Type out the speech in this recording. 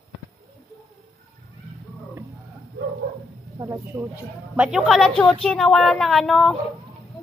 Kalachuchi. Ba't yung kalachuchi nawala ng ano?